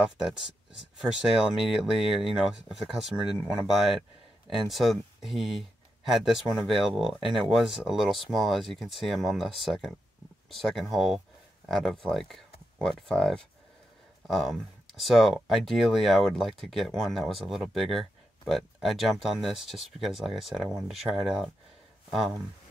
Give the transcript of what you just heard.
That's for sale immediately, or, you know, if the customer didn't want to buy it. And so he had this one available, and it was a little small. As you can see, I'm on the second hole out of like, what, 5. So ideally I would like to get one that was a little bigger, but I jumped on this just because, like I said, I wanted to try it out.